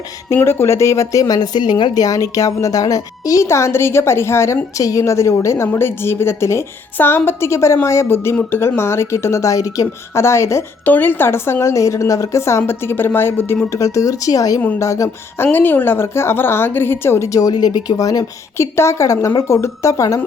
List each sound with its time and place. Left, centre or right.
0.3 s a woman's voice: left
10.8 s speech: left
13.7 s speech: left
15.5 s a woman's voice: left
17.5 s speech: left
18.5 s speech: left